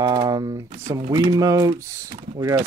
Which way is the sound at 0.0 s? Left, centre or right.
Centre.